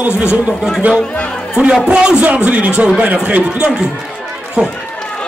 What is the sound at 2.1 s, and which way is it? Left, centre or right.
A man's voice, right.